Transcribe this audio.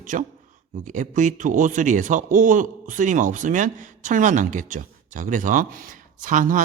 여기 Fe2O3에서 O3만 없으면 철만 남겠죠. 자, 그래서 산화.